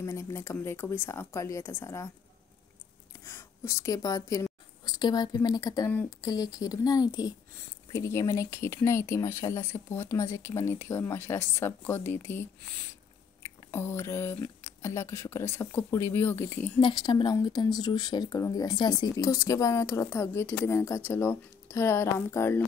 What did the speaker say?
मैंने अपने कमरे को भी साफ़ कर लिया था सारा। उसके बाद फिर मैंने ख़त्म के लिए खीर बनानी थी। फिर ये मैंने खीर बनाई थी, माशाल्लाह से बहुत मज़े की बनी थी और माशाल्लाह सबको दी थी और अल्लाह का शुक्र है सबको पूरी भी हो गई थी। नेक्स्ट टाइम बनाऊंगी तो ज़रूर शेयर करूँगी रेसिपी। तो उसके बाद मैं थोड़ा थक गई थी तो मैंने कहा चलो थोड़ा आराम कर लूँ।